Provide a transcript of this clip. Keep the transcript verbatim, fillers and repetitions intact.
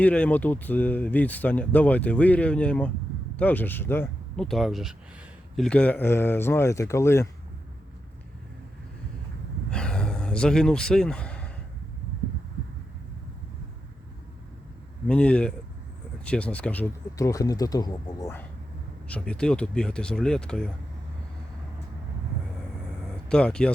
Міряємо тут е, відстань, давайте вирівняємо. Так же ж, да? Ну так же ж. Тільки, е, знаєте, коли загинув син, мені, чесно скажу, трохи не до того було, щоб іти отут бігати з рулеткою. Е, Так, я